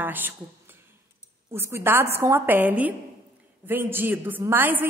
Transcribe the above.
Os cuidados com a pele vendidos, mais